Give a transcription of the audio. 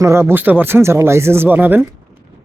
আপনারা বুঝতে পারছেন যারা লাইসেন্স বানাবেন।